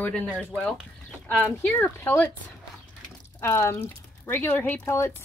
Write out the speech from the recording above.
It in there as well. Here are pellets, regular hay pellets.